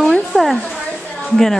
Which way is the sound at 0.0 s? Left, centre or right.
Centre.